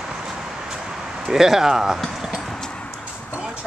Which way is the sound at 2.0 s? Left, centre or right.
Centre.